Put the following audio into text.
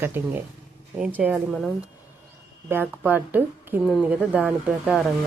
కటింగే. ఏం చేయాలి మనం? బ్యాక్ పార్ట్ కింద ఉంది కదా, దాని ప్రకారంగా.